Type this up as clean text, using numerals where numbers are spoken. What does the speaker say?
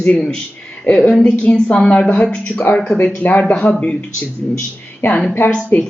Çizilmiş. Öndeki insanlar daha küçük, arkadakiler daha büyük çizilmiş. Yani perspektif.